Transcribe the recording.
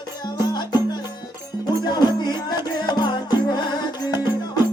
पूजा होती त्या देवाची.